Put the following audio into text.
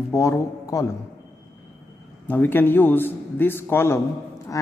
Borrow column. Now we can use this column.